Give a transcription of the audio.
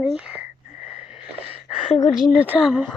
Godzinę temu.